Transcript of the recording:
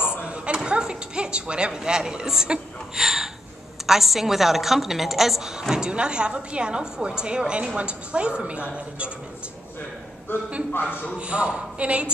And perfect pitch, whatever that is. I sing without accompaniment, as I do not have a pianoforte or anyone to play for me on that instrument. In